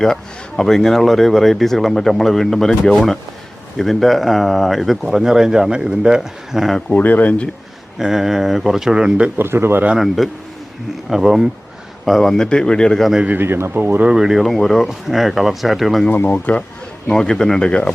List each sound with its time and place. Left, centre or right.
0.0 s speech: centre
6.9 s speech: left
7.9 s speech: centre
9.4 s speech: right
10.2 s speech: centre
13.2 s speech: right
14.1 s speech: centre
16.0 s speech: left
17.1 s speech: centre